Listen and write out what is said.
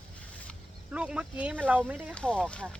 ลูกเมื่อกี้เราไม่ได้ห่อค่ะ